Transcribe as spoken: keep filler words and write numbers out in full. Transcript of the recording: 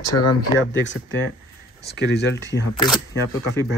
अच्छा काम किया, आप देख सकते हैं इसके रिजल्ट यहाँ पे यहाँ पे काफ़ी।